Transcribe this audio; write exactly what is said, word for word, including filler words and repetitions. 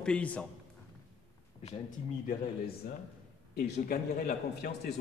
Paysans. J'intimiderai les uns et je gagnerai la confiance des autres.